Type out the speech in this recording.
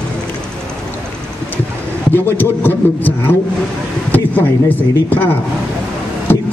เยาวชนคนหนุ่มสาว ที่ใฝ่ในเสรีภาพ ที่